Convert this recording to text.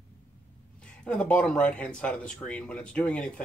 And on the bottom right-hand side of the screen, when it's doing anything,